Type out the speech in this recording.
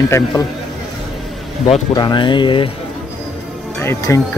Temple बहुत पुराना है ये, I think.